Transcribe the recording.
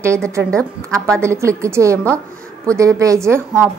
ചെയ്തിട്ടുണ്ട്. അപ്പോൾ അതിൽ ക്ലിക്ക് ചെയ്യുമ്പോൾ പുതിയൊരു പേജ് ഓപ്പൺ.